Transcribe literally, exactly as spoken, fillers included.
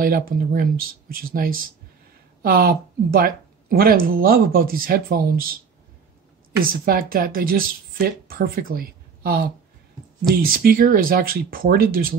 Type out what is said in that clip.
Light up on the rims, which is nice. Uh, but what I love about these headphones is the fact that they just fit perfectly. Uh, the speaker is actually ported. There's a